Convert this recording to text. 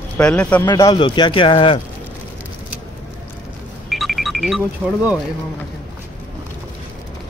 पहले सब में डाल दो, क्या क्या है। एक वो छोड़ दो, एक।